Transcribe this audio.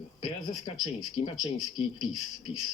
Prezes Kaczyński, Kaczyński, PiS, PiS.